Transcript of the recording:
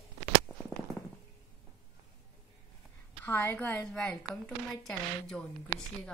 Hi guys, welcome to my channel John Gushika.